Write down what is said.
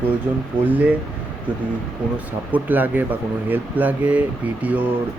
প্রয়োজন পড়লে, যদি কোনো সাপোর্ট লাগে বা কোনো হেল্প লাগে ভিডিওর।